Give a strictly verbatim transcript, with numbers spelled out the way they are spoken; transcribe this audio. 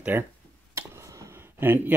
There. And yeah.